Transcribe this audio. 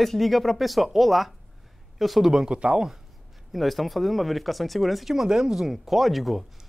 Liga para a pessoa: "Olá, eu sou do banco tal e nós estamos fazendo uma verificação de segurança e te mandamos um código.